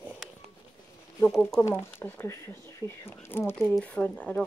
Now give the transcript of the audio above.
Donc on commence parce que je suis sur mon téléphone. Alors.